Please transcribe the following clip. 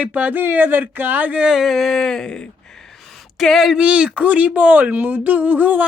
எதற்காக? கேள்வி குறி போல் முதுகு.